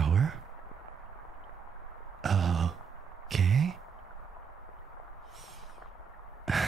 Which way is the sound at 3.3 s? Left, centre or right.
Right.